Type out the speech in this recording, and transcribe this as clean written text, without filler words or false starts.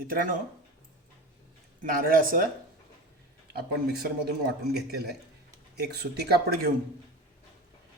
मित्रांनो, नारळ असं आपण मिक्सरमधून वाटून घेतलेलं आहे. एक सुती कापड घेऊन.